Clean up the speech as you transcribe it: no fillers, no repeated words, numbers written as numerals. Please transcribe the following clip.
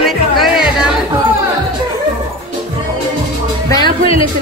Go ahead, Diamond. Babe, I'm putting this in.